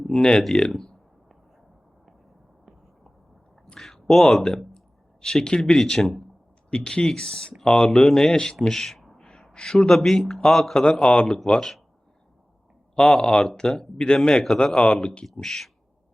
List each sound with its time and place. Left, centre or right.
0.0 s speech: centre
3.8 s speech: centre
6.7 s speech: centre
7.8 s speech: centre
13.0 s speech: centre
15.3 s speech: centre